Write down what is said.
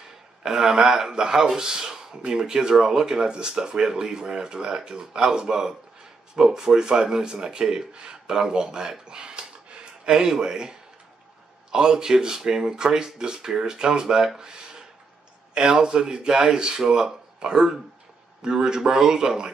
And I'm at the house. Me and my kids are all looking at this stuff. We had to leave right after that because I was about 45 minutes in that cave. But I'm going back. Anyway, all the kids are screaming. Christ disappears, comes back. And all of a sudden these guys show up. I heard you Richard Burrows. I'm like,